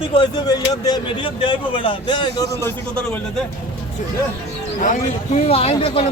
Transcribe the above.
কইছে ইয়ার দে মিডিয়াম দেইবো বেটা দে গরু লইছি কথা বললে দে। তুই আইন।